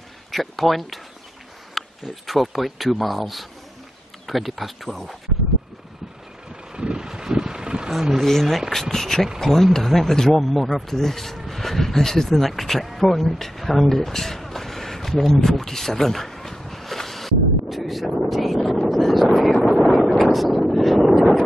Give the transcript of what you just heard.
Checkpoint, it's 12.2 miles, 20 past 12. And the next checkpoint, I think there's one more after this. This is the next checkpoint, and it's 1:47. 2:17, there's a view of Hever Castle.